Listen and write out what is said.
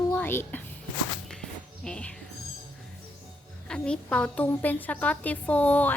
ด้วย นี่ อันนี้เป่าตุงเป็นสกอตติโฟ